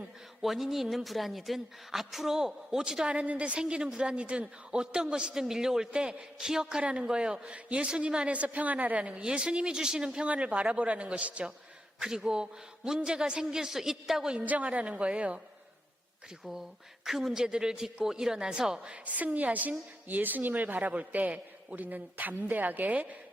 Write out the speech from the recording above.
원인이 있는 불안이든 앞으로 오지도 않았는데 생기는 불안이든 어떤 것이든 밀려올 때 기억하라는 거예요. 예수님 안에서 평안하라는 거예요. 예수님이 주시는 평안을 바라보라는 것이죠. 그리고 문제가 생길 수 있다고 인정하라는 거예요. 그리고 그 문제들을 딛고 일어나서 승리하신 예수님을 바라볼 때 우리는 담대하게